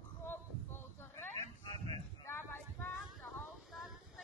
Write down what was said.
Grote volte rechts. Daarbij vaak de hals laten.